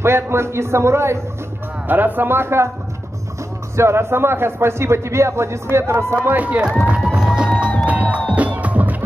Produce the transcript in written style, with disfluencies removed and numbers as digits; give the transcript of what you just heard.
Бэтмен и Самурай. Росомаха. Все, Росомаха, спасибо тебе, аплодисменты Росомахе.